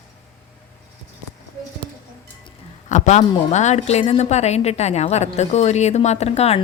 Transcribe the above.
അപ്പോൾ അമ്മൂമ്മ അടുക്കളയിൽ നിന്ന് പറയുന്നുണ്ട് കേട്ടോ, ഞാൻ വറുത്ത് കോരിയത് മാത്രം കാണും.